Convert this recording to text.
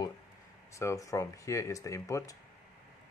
So from here is the input.